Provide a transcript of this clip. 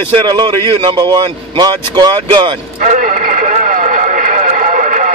I said hello to you, number one. Mod Squad gone.